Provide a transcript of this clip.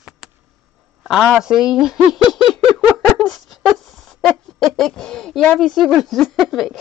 Ah, see? You weren't specific. You have to be super specific.